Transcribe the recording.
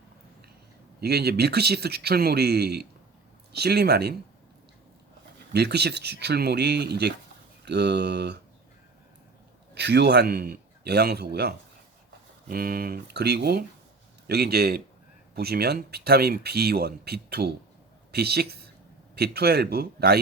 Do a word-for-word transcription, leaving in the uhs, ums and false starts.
이게 이제 milk thistle 추출물이 silymarin, milk thistle 추출물이 이제 그 주요한 영양소고요. 음 그리고 여기 이제 보시면 비타민 비원, 비투, 비식스, 비트웰브, 라이.